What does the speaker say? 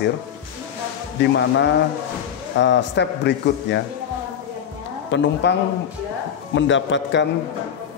Di mana step berikutnya penumpang mendapatkan.